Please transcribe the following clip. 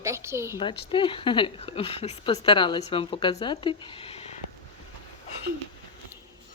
Такі. Бачите, постаралась вам показати.